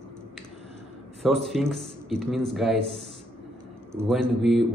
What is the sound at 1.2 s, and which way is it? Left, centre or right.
Speech, centre.